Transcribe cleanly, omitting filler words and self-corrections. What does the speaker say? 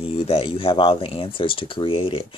You that you have all the answers to create it.